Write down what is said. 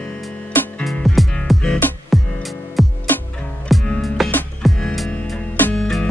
(no speech)